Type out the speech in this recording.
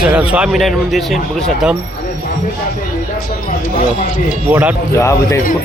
સ્વામિનારાયણ મંદિર છે બગસરા ધામ. બોર્ડ આ બધા.